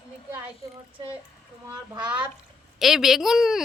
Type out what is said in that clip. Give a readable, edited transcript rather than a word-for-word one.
Item হচ্ছে তোমার ভাত। এই বেগুন।